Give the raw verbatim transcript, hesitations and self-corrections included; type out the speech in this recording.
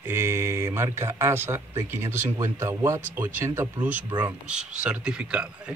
Eh, marca A S A de quinientos cincuenta watts, ochenta plus bronze, certificada, ¿eh?